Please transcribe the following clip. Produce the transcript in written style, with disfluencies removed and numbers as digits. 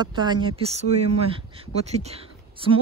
Красота неописуемая. Вот ведь.